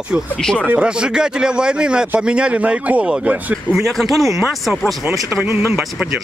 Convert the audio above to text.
Еще раз. Разжигателя войны поменяли на эколога. У меня к Антонову масса вопросов. Он вообще-то войну на Донбассе поддерживает.